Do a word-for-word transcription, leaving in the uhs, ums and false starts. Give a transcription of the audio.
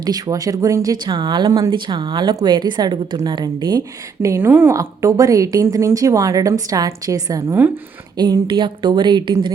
Dish washer గురించి చాలామంది చాలా క్వైరీస్ అడుగుతున్నారండి. నేను అక్టోబర్ ఎయిటీన్త్ నుంచి వాడడం స్టార్ట్ చేశాను. ఏంటి అక్టోబర్ ఎయిటీన్త్?